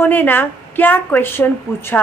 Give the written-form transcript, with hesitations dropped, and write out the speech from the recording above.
उन्होंने ना क्या क्वेश्चन पूछा।